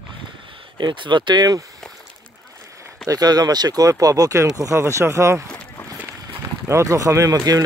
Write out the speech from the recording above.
עם צוותים. זה כרגע מה שקורה פה הבוקר עם כוכב השחר. מאות לוחמים מגיעים.